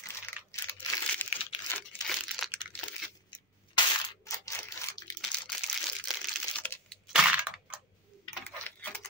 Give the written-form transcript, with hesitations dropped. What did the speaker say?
(no speech)